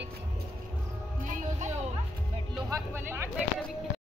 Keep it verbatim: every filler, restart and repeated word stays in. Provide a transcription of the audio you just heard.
नहीं हो लोहा के बने।